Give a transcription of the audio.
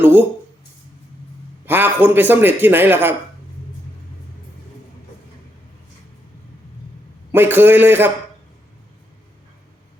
รู พาคนไปสำเร็จที่ไหนล่ะครับ ไม่เคยเลยครับ